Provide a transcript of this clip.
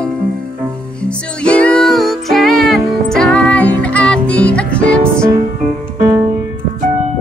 So you can dine at the eclipse.